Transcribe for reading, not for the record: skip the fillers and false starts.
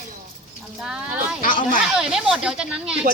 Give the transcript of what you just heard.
จำได้ เอาใหม่ ถ้าเอ่ยไม่หมดเดี๋ยวจะนั้นไง